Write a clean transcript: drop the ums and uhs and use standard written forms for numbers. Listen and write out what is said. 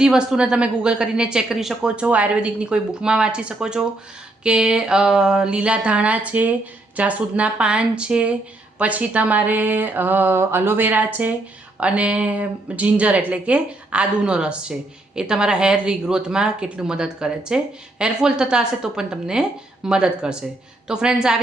વસ્તુને તમે ગૂગલ કરીને ચેક કરી શકો છો, આયુર્વેદિકની કોઈ બુકમાં વાંચી શકો છો કે લીલા ધાણા છે, જાસૂદના પાન છે, પછી તમારે અલોવેરા છે અને જિંજર એટલે કે આદુનો રસ છે. એ તમારા હેર રીગ્રોથમાં કેટલું મદદ કરે છે. હેરફોલ થતા હશે તો પણ તમને મદદ કરશે. તો ફ્રેન્ડ્સ, આવી.